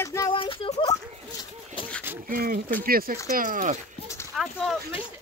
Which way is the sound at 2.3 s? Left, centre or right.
Right.